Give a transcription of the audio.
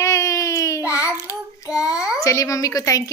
चलिए मम्मी को thank you.